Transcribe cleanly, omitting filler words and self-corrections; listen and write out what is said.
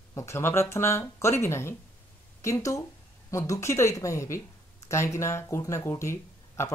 ମୁଁ କ୍ଷମା ପ୍ରାର୍ଥନା କରିବି ନାହିଁ, କିନ୍ତୁ ମୁଁ ଦୁଃଖିତ ଏଇଥିପାଇଁ ହେବି, କାହିଁକି ନା କୋଉଠି ନା କୋଉଠି।